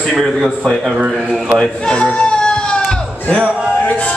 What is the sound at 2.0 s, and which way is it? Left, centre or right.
Baby cry, left.